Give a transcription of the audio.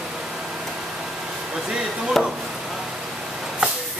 Pues sí, tú.